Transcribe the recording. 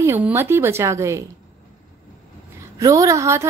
उम्मती बचा गए। रो रहा था।